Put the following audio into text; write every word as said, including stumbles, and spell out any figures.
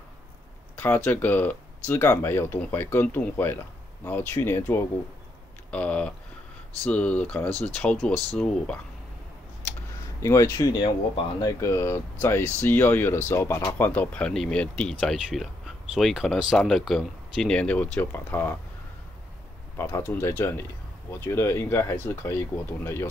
它这个枝干没有冻坏，根冻坏了。然后去年做过，呃，是可能是操作失误吧。因为去年我把那个在十一二月的时候把它换到盆里面地栽去了，所以可能伤了根。今年就就把它把它种在这里，我觉得应该还是可以过冬的。有。